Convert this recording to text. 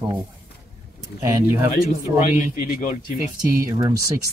And you have 240, 50, room 60.